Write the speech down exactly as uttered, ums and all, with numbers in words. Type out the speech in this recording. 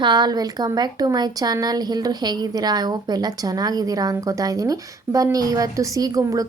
All welcome back to my channel. ಎಲ್ಲರೂ ಹೇಗಿದ್ದೀರಾ? I hope ಎಲ್ಲ ಚೆನ್ನಾಗಿದ್ದೀರಾ ಅನ್ಕೋತಾ ಇದ್ದೀನಿ. ಬನ್ನಿ, ಇವತ್ತು ಸಿಹಿ ಗುಂಬಳ.